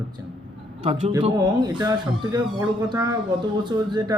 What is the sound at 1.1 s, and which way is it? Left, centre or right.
Speech, centre.